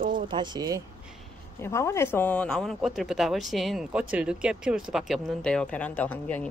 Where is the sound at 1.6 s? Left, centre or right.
Centre.